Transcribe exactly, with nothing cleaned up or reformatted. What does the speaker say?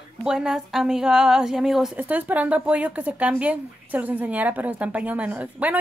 Buenas amigas y amigos, estoy esperando apoyo que se cambie. Se los enseñara, pero están paños menores. Bueno.